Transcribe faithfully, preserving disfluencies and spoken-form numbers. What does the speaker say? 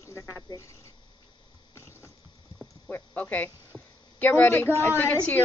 Gonna happen. Where? Okay. Get Oh my ready. I think it's here.